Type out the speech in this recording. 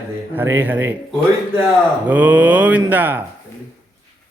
Hare Hare. Govinda. Govinda.